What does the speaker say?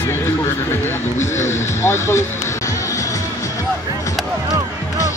All right, fellas.